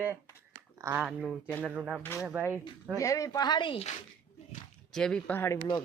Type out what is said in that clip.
આનું ચેનલનું નામ શું હે ભાઈ? જેવી પહાડી. જેવી પહાડી બ્લોગ.